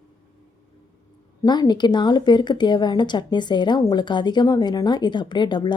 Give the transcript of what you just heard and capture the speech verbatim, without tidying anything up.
நான் இன்றைக்கி நாலு பேருக்கு தேவையான சட்னி செய்கிறேன். உங்களுக்கு அதிகமாக வேணும்னா இது அப்படியே டபுளாக.